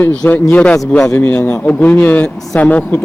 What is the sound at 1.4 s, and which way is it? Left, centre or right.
A man's voice, left.